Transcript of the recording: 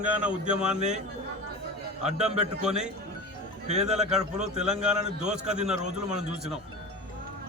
తెలంగాణ ఉద్యమాన్ని అడ్డం పెట్టుకొని పేదల కడుపులో తెలంగాణని దోసుక తిన్న రోజులు మనం చూసినాం.